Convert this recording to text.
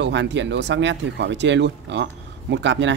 Độ hoàn thiện, độ sắc nét thì khỏi phải chê luôn. Đó, một cặp như này.